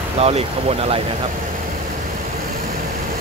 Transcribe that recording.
รอหลีกขบวนอะไรนะครับ